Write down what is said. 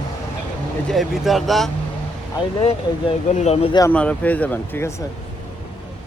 এই যে এই ভিতরটা আইলে এই যে গলিটার মধ্যে আপনারা পেয়ে যাবেন, ঠিক আছে।